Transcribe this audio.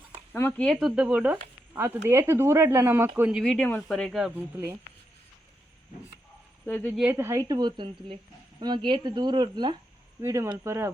ನಮಕ್ ಏತ್ ಉದ್ದ ಬೋಡು ಆತದ ಏತ್ ದೂರಡ್ಲ ನಮಕ್ ಒಂಜಿ ವೀಡಿಯೋ ಮಲ್ಪರೆಗ ಆಪುಂಡು. ಸೊ ಇದು ಏತ್ ಹೈಟ್ ಬೋತುಂತುಲೆ, ನಮಕ್ ಏತ್ ದೂರಡ್ಲ ವೀಡಿಯೋ ಮಲ್ಪರ.